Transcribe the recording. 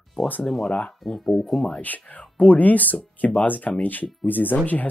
possa demorar um pouco mais. Por isso que basicamente os exames de